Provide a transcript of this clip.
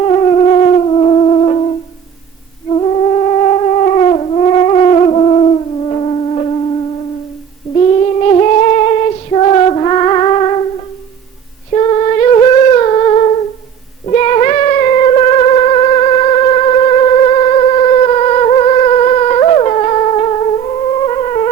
দিনের শোভা শুরু।